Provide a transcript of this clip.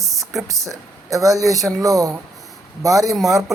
Scripts ఎవాల్యుయేషన్లో భారీ మార్పులు.